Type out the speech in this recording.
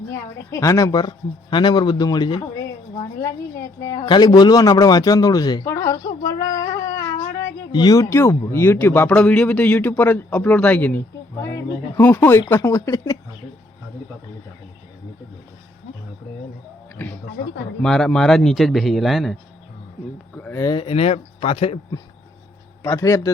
નહીં આવડે. આના પર બધું મળી જાય. આવડે, ભણેલા નહીં ને એટલે. ખાલી બોલવાનું, આપણે વાંચવાનું થોડું છે. પણ હરખું બોલવા આવડવા જોઈએ. યુટ્યુબ, આપણો વિડીયો બી તો યુટ્યુબ પર જ અપલોડ થાય કે નહીં? હું એકવાર બોલીને. હાદડી પાત્ર નીચે આપણે નીચે નીચે જ બેઠો. પણ આપણે એને આમ બધો સાફ મારા જ નીચે જ બેસી ગયેલા હે ને, એને પાથરી આપતા.